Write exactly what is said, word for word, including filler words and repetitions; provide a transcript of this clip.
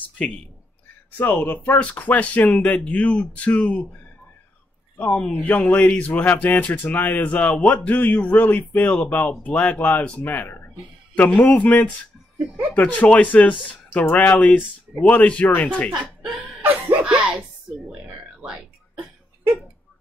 Piggy. So the first question that you two um young ladies will have to answer tonight is uh what do you really feel about Black Lives Matter? The movement, the choices, the rallies. What is your intake? I swear, like.